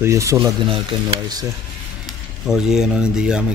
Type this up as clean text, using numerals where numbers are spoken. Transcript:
तो ये 16 दिनार का इनवाइस है और ये उन्होंने दिया हमें।